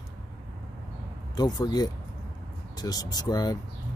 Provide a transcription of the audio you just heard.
Don't forget to subscribe.